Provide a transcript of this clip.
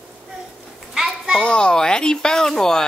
Oh, Addie found one.